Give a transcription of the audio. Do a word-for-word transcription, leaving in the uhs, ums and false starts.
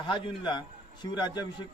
दहा जूनला शिवराज्याभिषेक.